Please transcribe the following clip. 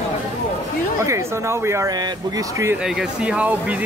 Okay, so now we are at Bugis Street and you can see how busy